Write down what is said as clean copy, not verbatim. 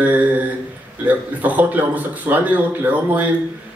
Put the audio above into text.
לפחות להומוסקסואליות, להומואים.